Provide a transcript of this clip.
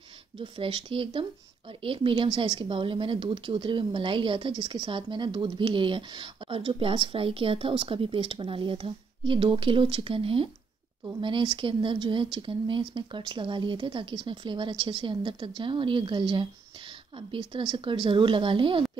जो फ्रेश थी एकदम। और एक मीडियम साइज़ के बाउल में मैंने दूध की उतरी हुई मलाई लिया था, जिसके साथ मैंने दूध भी ले लिया और जो प्याज फ्राई किया था उसका भी पेस्ट बना लिया था। ये 2 किलो चिकन है, तो मैंने इसके अंदर जो है चिकन में इसमें कट्स लगा लिए थे ताकि इसमें फ्लेवर अच्छे से अंदर तक जाए और ये गल जाए। आप भी इस तरह से कट ज़रूर लगा लें।